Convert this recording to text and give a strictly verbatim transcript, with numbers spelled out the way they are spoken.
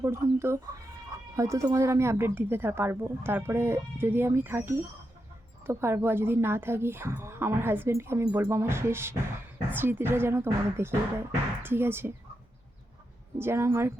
পর্যন্ত হয়তো তোমাদের আমি আপডেট দিতে পারবো। তারপরে যদি আমি থাকি তো পারবো, আর যদি না থাকি আমার হাজব্যান্ডকে আমি বলবো আমার শেষ স্মৃতিটা যেন তোমাদের দেখিয়ে দেয়, ঠিক আছে? যেন আমার।